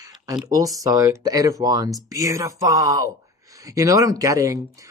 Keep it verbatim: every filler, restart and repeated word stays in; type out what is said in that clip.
And also the Eight of Wands. Beautiful. You know what I'm getting?